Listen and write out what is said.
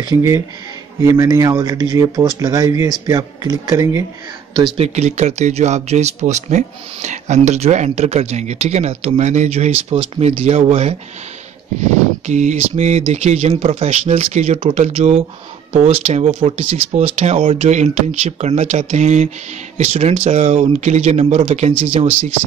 देखेंगे ये मैंने यहाँ ऑलरेडी जो ये पोस्ट लगाई हुई है, इस पर आप क्लिक करेंगे तो इस पर क्लिक करते जो आप जो इस पोस्ट में अंदर जो है एंटर कर जाएंगे, ठीक है ना। तो मैंने जो है इस पोस्ट में दिया हुआ है कि इसमें देखिए यंग प्रोफेशनल्स के जो टोटल जो पोस्ट हैं वो 46 पोस्ट हैं और जो इंटर्नशिप करना चाहते हैं स्टूडेंट्स उनके लिए जो number of vacancies हैं वो 6।